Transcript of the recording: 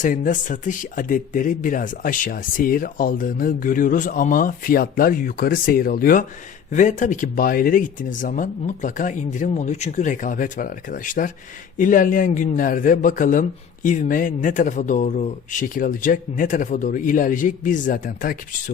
Ayında satış adetleri biraz aşağı seyir aldığını görüyoruz ama fiyatlar yukarı seyir alıyor. Ve tabii ki bayilere gittiğiniz zaman mutlaka indirim oluyor çünkü rekabet var arkadaşlar. İlerleyen günlerde bakalım ivme ne tarafa doğru şekil alacak, ne tarafa doğru ilerleyecek, biz zaten takipçisi.